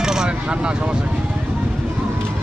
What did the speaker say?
পারেন, খান না, সমস্যা কি?